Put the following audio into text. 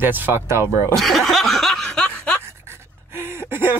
That's fucked up, bro.